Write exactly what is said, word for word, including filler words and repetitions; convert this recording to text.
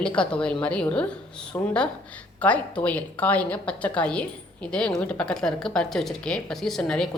நெல்லிக்காய் துவையல் மாதிரி ஒரு சுண்டைக்காய் துவையல். காய்ங்க பச்சை காய். இது எங்கள் வீட்டு பக்கத்தில் இருக்குது, பறித்து வச்சுருக்கேன். இப்போ சீசன் நிறைய.